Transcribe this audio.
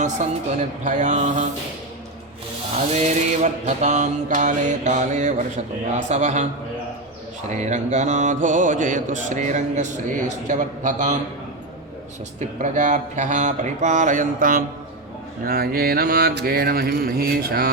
సంతు నిర్భయాః. కావేరీ వర్ధతాం కాలే కాలే వర్షతు వాసవః. శ్రీరంగనాథో జయతు శ్రీరంగశ్రీశ్చ వర్ధతాం. స్వస్తి ప్రజాభ్యః పరిపాలయంతాం న్యాయేన మార్గేణ మహిం మహిషా.